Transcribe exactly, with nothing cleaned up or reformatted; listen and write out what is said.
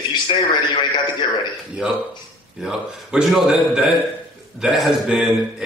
If you stay ready, you ain't got to get ready. Yep. Yep. But you know, that, that, that has been